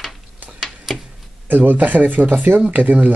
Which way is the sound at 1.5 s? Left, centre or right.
Right.